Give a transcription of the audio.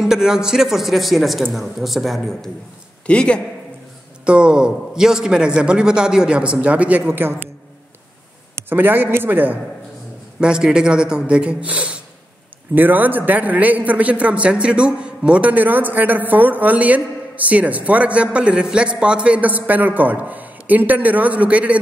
Interneuron सिर्फ और सिर्फ सीएनएस के अंदर होते हैं, उससे बाहर नहीं होते ये, ठीक है। तो ये उसकी मैंने एग्जांपल भी बता दी और यहाँ पर समझा भी दिया कि वो क्या होता है। समझ आ गया कि नहीं समझ आया? मैं इसकी रीडिंग करा देता हूँ, देखें। Neurons that relay information from sensory to motor neurons and are found only in CNS. For example, reflex pathway in the spinal cord. Interneurons located in